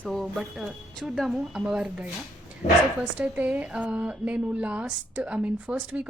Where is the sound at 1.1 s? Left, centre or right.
Centre; by 2.0 s right.